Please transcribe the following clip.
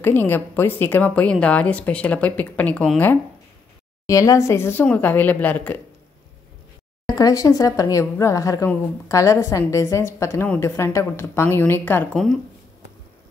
நீங்கள் போய் சீக்கிரமாக போய் இந்த ஆடி ஸ்பெஷலை போய் பிக் பண்ணிக்கோங்க. எல்லா சைஸஸும் உங்களுக்கு அவைலபிளாக இருக்குது. கலெக்ஷன்ஸ் எல்லாம் பாருங்கள், எவ்வளோ அழகாக இருக்குது. உங்களுக்கு colours and designs பார்த்தீங்கன்னா உங்களுக்கு டிஃப்ரெண்ட்டாக கொடுத்துருப்பாங்க, யூனிக்காக இருக்கும்.